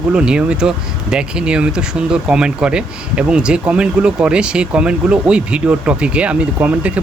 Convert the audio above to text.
নিয়মিত দেখে, নিয়মিত সুন্দর কমেন্ট করে এবং যে কমেন্টগুলো করে সেই কমেন্টগুলো ওই ভিডিওর টপিকে আমি কমেন্ট দেখে।